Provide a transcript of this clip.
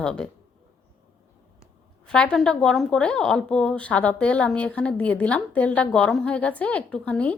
হবে। ফ্রাই প্যানটা গরম করে অল্প সাদা তেল আমি এখানে দিয়ে দিলাম। তেলটা গরম হয়ে গেছে, একটুখানি।